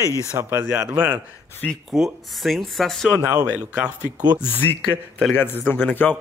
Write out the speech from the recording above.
É isso, rapaziada. Mano, ficou sensacional, velho. O carro ficou zica, tá ligado? Vocês estão vendo aqui, ó,